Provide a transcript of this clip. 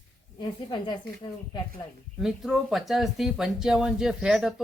80-85 fat લાગ્યું. મિત્રો, 50થી 55 જે ફેટ હતો.